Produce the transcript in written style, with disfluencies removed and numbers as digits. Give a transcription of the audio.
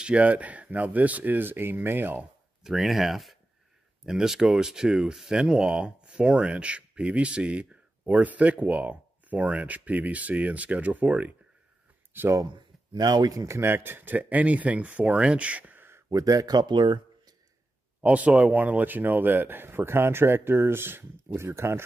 Yet. Now this is a male 3.5, and this goes to thin wall 4-inch PVC or thick wall 4-inch PVC in Schedule 40. So now we can connect to anything 4-inch with that coupler. Also, I want to let you know that for contractors with your contractor